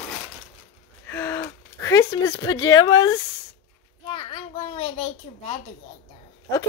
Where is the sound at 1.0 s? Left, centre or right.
Centre.